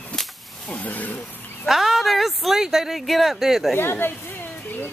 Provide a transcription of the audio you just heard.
Oh, they're asleep. They didn't get up, did they? Yeah, they did.